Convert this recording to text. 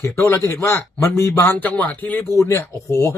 ขตโทษเราจะเห็นว่ามันมีบางจังหวะที่ลิเวอร์พูลเนี่ยโอ้โห